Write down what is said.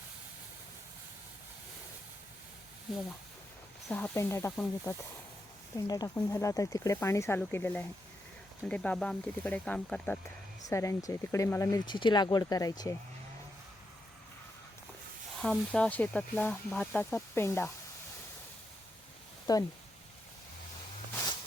बघा, सहा पेंढ्या टाकून घेतात. पेंढ्या टाकून झाला, आता तिकडे पाणी चालू केलेलं आहे. आणि ते बाबा आमचे तिकडे काम करतात सऱ्यांचे. तिकडे मला मिरचीची लागवड करायची आहे. हा आमचा शेतातला भाताचा पेंडा तण.